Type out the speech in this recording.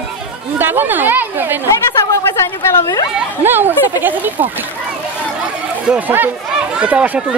Não dava não, pra ver não. Pega essa boa coisinha pelo menos? Não, eu só peguei essa pipoca. Eu tava achando.